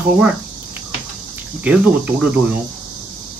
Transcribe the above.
好玩，给肉都着都用。